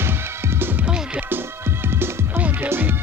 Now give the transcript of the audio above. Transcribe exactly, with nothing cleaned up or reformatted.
Oh, oh,